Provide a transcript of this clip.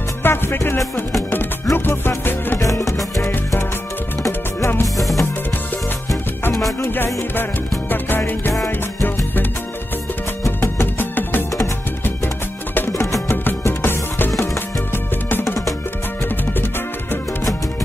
Baax fekk la fa, lu ko fa fekk danga ko fay xaar. Lamp Amadou Ndiaye Bara Bakary Ndiaye Jofe.